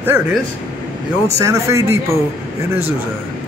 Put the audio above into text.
There it is, the old Santa Fe Depot in Azusa.